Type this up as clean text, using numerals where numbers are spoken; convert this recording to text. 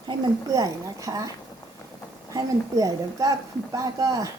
ให้มันเปื่อยนะคะ ให้มันเปื่อยแล้วก็คุณป้าก็